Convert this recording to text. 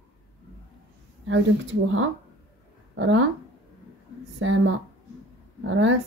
نعاودو نكتبوها رسم.